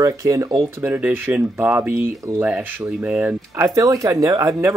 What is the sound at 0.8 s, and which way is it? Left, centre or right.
Speech, right.